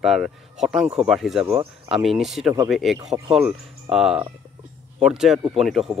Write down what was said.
তাৰ শতাংশ বাঢ়ি যাব। আমি নিশ্চিতভাৱে এক সফল পৰ্যায়ত উপনীত হ'ব।